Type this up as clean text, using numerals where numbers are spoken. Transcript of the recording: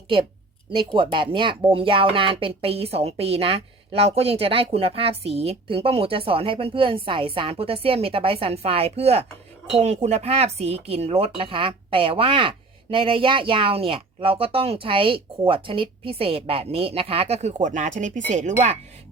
เก็บในขวดแบบเนี้ยบ่มยาวนานเป็นปี 2 ปีนะ เราก็ยังจะได้คุณภาพสี ถึงป้าหมูจะสอนให้เพื่อนๆใส่สารโพแทสเซียมเมตาไบซัลไฟต์เพื่อคงคุณภาพสีกลิ่นรสนะคะ แต่ว่าในระยะยาวเนี่ยเราก็ต้องใช้ขวดชนิดพิเศษแบบนี้นะคะ ก็คือขวดหนาชนิดพิเศษหรือว่า